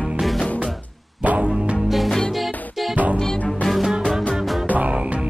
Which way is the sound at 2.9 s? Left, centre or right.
Right.